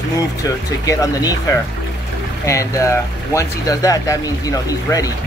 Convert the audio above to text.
Move to get underneath her. And once he does that, that means, you know, he's ready.